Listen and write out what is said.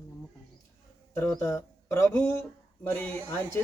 తర్వాత ప్రభు మరి ఆయన.